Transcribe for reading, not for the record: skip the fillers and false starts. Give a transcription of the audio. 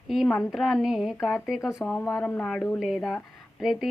ఈ మంత్రాన్ని కార్తీక సోమవారం నాడు లేదా ప్రతి